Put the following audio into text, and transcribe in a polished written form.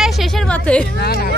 শেষের পথে।